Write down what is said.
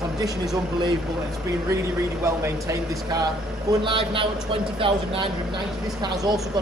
Condition is unbelievable and it's been really, really well maintained, this car. Going live now at 20,990. This car's also got